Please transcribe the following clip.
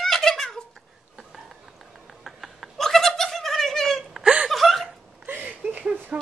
Mickey Mouse! What kind of.